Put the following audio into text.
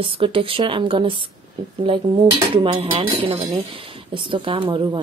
यसको texture I'm gonna like move to my hand, किनभने यस्तो कामहरू।